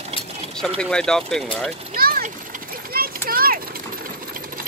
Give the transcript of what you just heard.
Something like dolphin, right? No, it's like shark.